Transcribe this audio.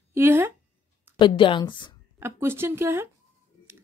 ये है पद्यांश। अब क्वेश्चन क्या है?